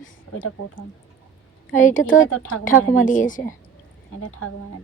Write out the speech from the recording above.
ওইটা প্রথম। আর এটা তো ঠাকুমা দিয়েছে। এটা ঠাকুমা।